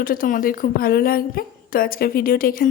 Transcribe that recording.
তোমাদের খুব ভালো লাগবে। তো আজকের ভিডিওটা এখান।